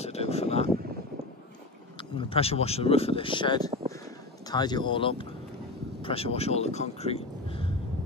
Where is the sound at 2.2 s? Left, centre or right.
Centre.